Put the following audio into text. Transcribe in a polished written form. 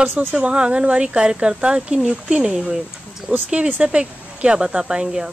वर्षों से वहाँ आंगनबाड़ी कार्यकर्ता की नियुक्ति नहीं हुई, उसके विषय पे क्या बता पाएंगे आप?